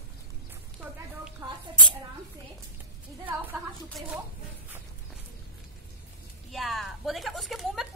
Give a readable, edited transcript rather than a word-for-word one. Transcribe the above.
छोटा डॉग खा सके आराम से। इधर आओ, कहाँ छुपे हो? या वो देखा उसके मुंह में।